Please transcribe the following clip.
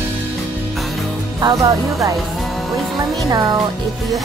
How about you guys? Please let me know if you